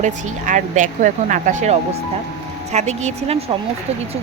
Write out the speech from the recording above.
করেছি। আর দেখো এখন আকাশের অবস্থা। ছাদে গিয়েছিলাম, সমস্ত কিছু।